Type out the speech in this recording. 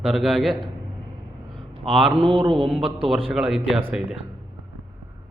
ದರ್ಗಾಗೆ 609 ವರ್ಷಗಳ ಇತಿಹಾಸ ಇದೆ.